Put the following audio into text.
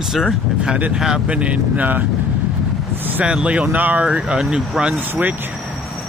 I've had it happen in Saint Leonard, New Brunswick.